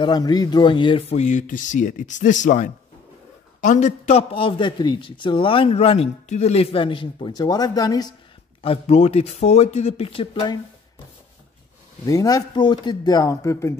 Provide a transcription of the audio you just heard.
That I'm redrawing here for you to see it. It's this line. On the top of that ridge. It's a line running to the left vanishing point. So what I've done is I've brought it forward to the picture plane. Then I've brought it down perpendicular.